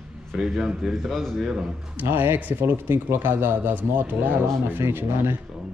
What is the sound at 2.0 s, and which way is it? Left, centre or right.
A man's voice, right.